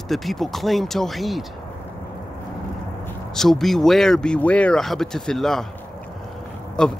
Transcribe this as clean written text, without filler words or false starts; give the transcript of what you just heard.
The people claim Tawheed. So beware, beware, ahabata fillah, of